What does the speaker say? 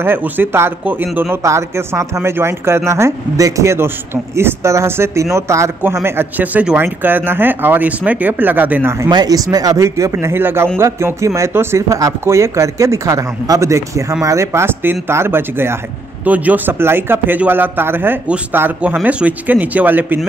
है उसी तार को इन दोनों तार के साथ हमें ज्वाइंट करना है। देखिए दोस्तों, इस तरह से तीनों तार को हमें अच्छे से ज्वाइंट करना है और इसमें टेप लगा देना है। मैं इसमें अभी टेप नहीं लगाऊंगा क्योंकि मैं तो सिर्फ आपको ये करके दिखा रहा हूँ। अब देखिए हमारे पास तीन तार बच गया है। तो जो सप्लाई का फेज वाला तार है उस तार को हमें स्विच के नीचे वाले पिन में।